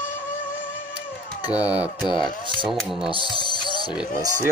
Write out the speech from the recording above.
Так, салон у нас светло-серый.